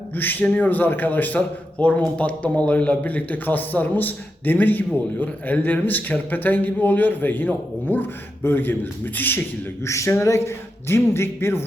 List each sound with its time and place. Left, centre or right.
0.2 s speech: left
9.8 s speech: left